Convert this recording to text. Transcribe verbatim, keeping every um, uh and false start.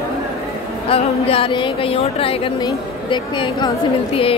अब हम जा रहे हैं कहीं और ट्राई करने, देखते हैं कहाँ से मिलती है।